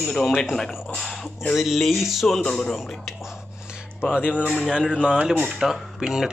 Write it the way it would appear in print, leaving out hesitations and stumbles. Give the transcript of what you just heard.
ഒരു ഓംലേറ്റ് ഉണ്ടാക്കണം. അത് ലേസ് കൊണ്ടുള്ളൊരു ഓംലേറ്റ്. അപ്പോൾ ആദ്യം ഞാനൊരു 4 മുട്ട പിന്നെ.